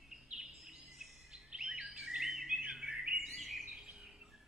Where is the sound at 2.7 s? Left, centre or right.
Centre.